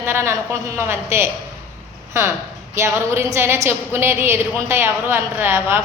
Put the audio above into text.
అని అనుకుంటున్నాం అంతే. ఎవరి గురించి అయినా చెప్పుకునేది ఎదురుకుంటా ఎవరు అనరా బాబు.